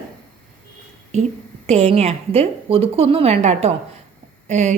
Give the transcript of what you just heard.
ഈ തേങ്ങയാണ്. ഇത് ഒതുക്കൊന്നും വേണ്ട കേട്ടോ.